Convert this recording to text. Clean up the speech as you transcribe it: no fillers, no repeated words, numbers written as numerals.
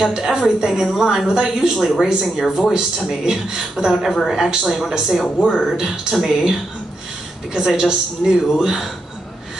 Kept everything in line without usually raising your voice to me, without ever actually having to say a word to me, because I just knew.